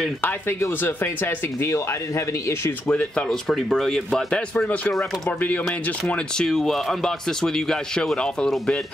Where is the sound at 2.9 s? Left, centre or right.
Centre.